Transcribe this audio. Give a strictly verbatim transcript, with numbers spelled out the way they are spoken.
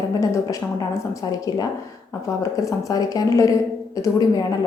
ഞരമ്പിൻ്റെ എന്തോ പ്രശ്നം കൊണ്ടാണ് സംസാരിക്കില്ല. അപ്പോൾ അവർക്ക് സംസാരിക്കാനുള്ളൊരു ഇതുകൂടി വേണമല്ലോ.